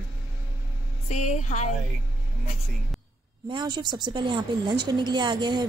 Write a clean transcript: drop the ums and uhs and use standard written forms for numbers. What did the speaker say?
Say hi. Hi, I'm not seeing. मैं और शिव सबसे पहले यहाँ पे लंच करने के लिए आ गए हैं।